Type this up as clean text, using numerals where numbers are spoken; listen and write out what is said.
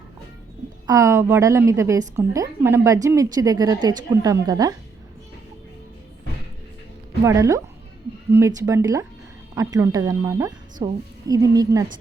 ఆ వడల మీద వేసుకుంటే మనం బజ్జి మిర్చి దగ్గర తెచ్చుకుంటాం కదా వడలు, మిర్చి బండిలా అట్లుంటుంది అనమాట. సో ఇది మీకు నచ్చితే.